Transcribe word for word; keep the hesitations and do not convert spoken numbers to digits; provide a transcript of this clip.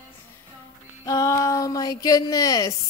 Oh my goodness.